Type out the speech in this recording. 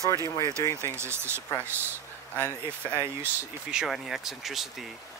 Freudian way of doing things is to suppress, and if you show any eccentricity,